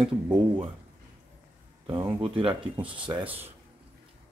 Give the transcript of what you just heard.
Boa. Então vou tirar aqui com sucesso.